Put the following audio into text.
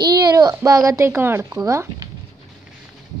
ഈ ഒരു ഭാഗത്തേക്ക് മടക്കുക.